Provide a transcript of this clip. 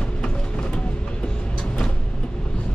(no speech)